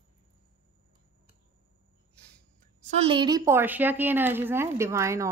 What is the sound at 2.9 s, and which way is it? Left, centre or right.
Speech, centre.